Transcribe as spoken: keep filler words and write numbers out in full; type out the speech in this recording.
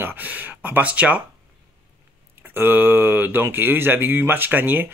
À Bastia. Euh, donc, eux, ils avaient eu match gagné.